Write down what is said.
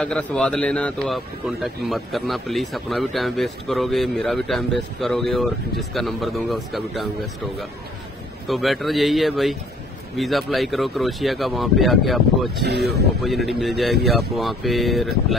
अगर स्वाद लेना है तो आप कांटेक्ट मत करना प्लीज़, अपना भी टाइम वेस्ट करोगे, मेरा भी टाइम वेस्ट करोगे और जिसका नंबर दूंगा उसका भी टाइम वेस्ट होगा। तो बेटर यही है भाई, वीज़ा अप्लाई करो क्रोएशिया का, वहाँ पे आके आपको अच्छी अपॉर्चुनिटी मिल जाएगी, आप वहाँ पे।